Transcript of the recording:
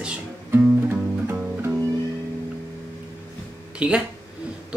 ठीक है। तो।